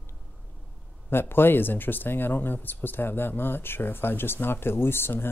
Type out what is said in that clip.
That play is interesting. I don't know if it's supposed to have that much or if I just knocked it loose somehow.